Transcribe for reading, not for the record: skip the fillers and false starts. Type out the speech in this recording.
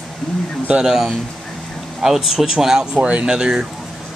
But I would switch one out for another.